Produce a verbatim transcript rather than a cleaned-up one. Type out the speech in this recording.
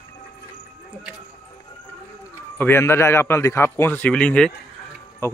अभी अंदर जाके आप दिखा कौन सा शिवलिंग है। और।